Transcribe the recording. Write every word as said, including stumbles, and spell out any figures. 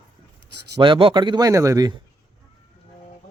बाया, बोकाड किती महिन्याचा आहे रे?